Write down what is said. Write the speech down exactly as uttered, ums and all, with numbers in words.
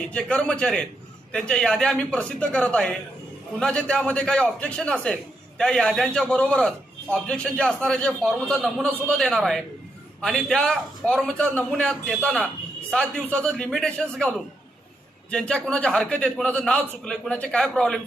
जे कर्मचारी आहेत त्यांच्या याद्या आम्ही प्रसिद्ध करत आहे. कुणाचे त्यामध्ये काही ऑब्जेक्शन असेल, त्या याद्यांच्या बरोबरच ऑब्जेक्शन जे असणारे जे फॉर्मचा नमुना सुद्धा देणार आहे आणि त्या फॉर्मच्या नमुन्यात देताना सात दिवसाचं लिमिटेशन्स घालून ज्यांच्या कुणाच्या हरकत आहेत, कुणाचं नाव चुकलंय, कुणाचे काय प्रॉब्लेम.